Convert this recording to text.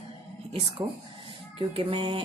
इसको, क्योंकि मैं।